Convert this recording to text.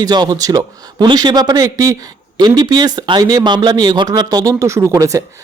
যাওয়া হচ্ছিল। পুলিশ এ ব্যাপারে একটি এনডিপিএস আইনে মামলা নিয়ে ঘটনার তদন্ত শুরু করেছে।